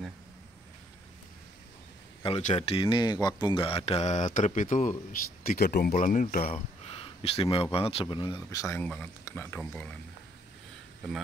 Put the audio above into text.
Kalau jadi ini waktu nggak ada trip itu 3 dompolan ini udah istimewa banget sebenarnya, tapi sayang banget kena dompolan, kena